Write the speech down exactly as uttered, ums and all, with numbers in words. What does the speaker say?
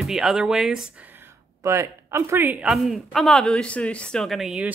Be other ways, but I'm pretty, I'm, I'm obviously still gonna use